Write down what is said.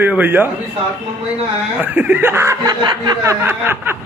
भैया? अभी 7वां महीना है, पी रहे हैं।